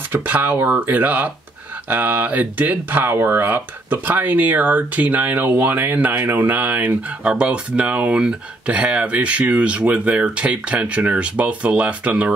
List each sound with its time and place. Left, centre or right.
0.1 s speech: right